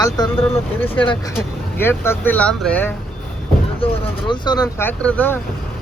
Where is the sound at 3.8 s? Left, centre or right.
Centre.